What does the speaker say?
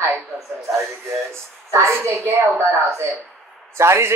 સારી જગ્યાએ. સારી જગ્યાએ અવતાર આવશે. સારી.